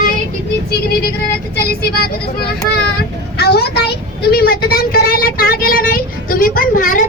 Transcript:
कितनी चिकनी दिख रही है। तो चल, इसी बात पे तो सुना। हाँ. अहो ताई, तुम्ही मतदान करायला का गेला नाही? तुम्ही पण भारत.